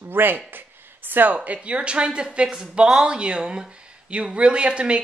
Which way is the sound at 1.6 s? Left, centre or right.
Right.